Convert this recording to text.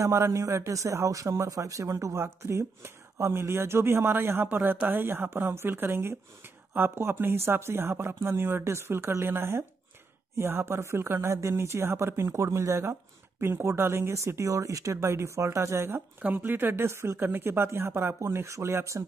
हमारा new address है house number 572 भाग 3 अमिलिया। जो भी हमारा यहाँ पर रहता है यहाँ पर हम फिल करेंगे। आपको अपने हिसाब से यहाँ पर अपना new address fill कर लेना है, यहाँ पर फिल करना है। Then नीचे यहाँ पर पिन कोड मिल जाएगा, पिन कोड डालेंगे, सिटी और state by default आ जाएगा। Complete address fill करने के बाद यहाँ पर आपको नेक्स्ट वाले ऑप्शन।